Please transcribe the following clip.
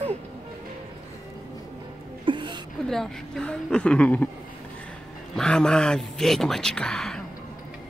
Кудряшки мои. Мама ведьмочка.